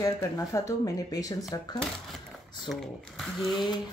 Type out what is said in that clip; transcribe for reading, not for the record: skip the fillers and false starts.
Share करना था तो मैंने पेशेंस रखा। सो ये।